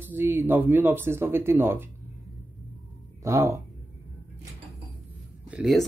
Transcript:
e 9.999. Tá, ó. Beleza?